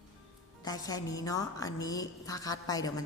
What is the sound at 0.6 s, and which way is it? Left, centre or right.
A woman's voice, centre.